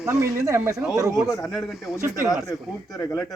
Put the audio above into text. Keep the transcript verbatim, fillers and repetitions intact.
ನಮ್ಮ ಇಲ್ಲಿಂದ M S ಅವ್ರು ಹೋಗೋದು ಹನ್ನೆರಡು ಗಂಟೆ, ಒಂದು ಗಂಟೆ ರಾತ್ರಿ ಕೂಗ್ತಾರೆ, ಗಲಾಟೆ.